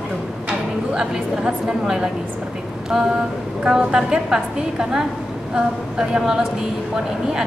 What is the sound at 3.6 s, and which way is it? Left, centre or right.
A woman's voice, centre.